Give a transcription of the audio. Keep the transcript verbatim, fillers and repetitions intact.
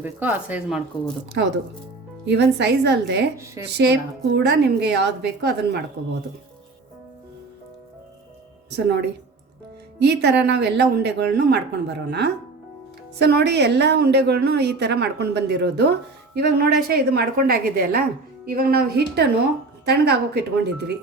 ಬೇಕೋ ಆ ಸೈಜ್ ಮಾಡ್ಕೋಬೋದು. ಹೌದು, ಈವನ್ ಸೈಜ್ ಅಲ್ಲದೆ ಶೇಪ್ ಕೂಡ ನಿಮಗೆ ಯಾವ್ದು ಬೇಕೋ ಅದನ್ನು ಮಾಡ್ಕೋಬೋದು. ಸೊ ನೋಡಿ, ಈ ಥರ ನಾವೆಲ್ಲ ಉಂಡೆಗಳನ್ನು ಮಾಡ್ಕೊಂಡು ಬರೋಣ. ಸೊ ನೋಡಿ, ಎಲ್ಲ ಉಂಡೆಗಳನ್ನು ಈ ಥರ ಮಾಡ್ಕೊಂಡು ಬಂದಿರೋದು. ಇವಾಗ ನೋಡಿ ಆಶಾ, ಇದು ಮಾಡ್ಕೊಂಡಾಗಿದೆ ಅಲ್ಲ. ಇವಾಗ ನಾವು ಹಿಟ್ಟನ್ನು ತಣ್ಣಗಾಗೋಕೆ ಇಟ್ಕೊಂಡಿದ್ವಿ.